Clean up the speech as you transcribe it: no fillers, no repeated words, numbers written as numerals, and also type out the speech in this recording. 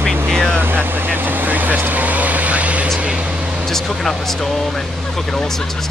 Been here at the Hampton Food Festival along with Matt Galinsky, just cooking up a storm and cooking all sorts of